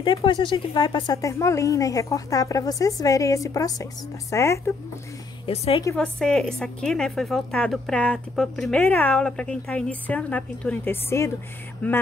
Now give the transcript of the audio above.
Depois a gente vai passar termolina e recortar para vocês verem esse processo, tá certo? Eu sei que você, isso aqui, né, foi voltado para, tipo, a primeira aula para quem tá iniciando na pintura em tecido,